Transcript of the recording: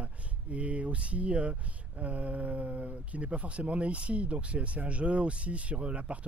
Et aussi qui n'est pas forcément né ici. Donc c'est un jeu aussi sur l'appartenance.